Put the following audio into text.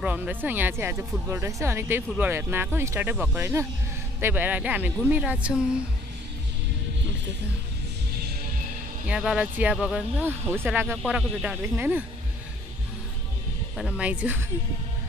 Ground रहेछ। यहाँ चाहिँ आज फुटबल रहेछ, अनि त्यही फुटबल हेर्न आएको, स्टार्टै भएको होइन, त्यही भएर अहिले हामी घुमिरहेको छौँ। यस्तो छ यहाँ तल चिया बगान छ, हुसेलाको परको चाहिँ डाँडो देखिँदैन, पर माइजू।